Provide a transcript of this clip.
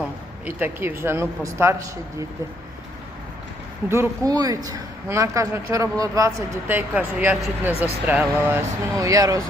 І такі вже, ну, постарші діти. Дуркують. Вона каже, вчора було 20 дітей, каже, я чуть не застрелилась. Ну, я розумію.